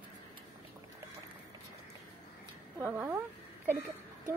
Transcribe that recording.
വാ, കടിക്കും.